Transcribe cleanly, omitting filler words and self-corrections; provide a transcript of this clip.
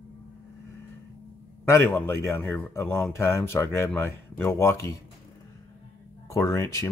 I didn't want to lay down here a long time, so I grabbed my Milwaukee 1/4 inch.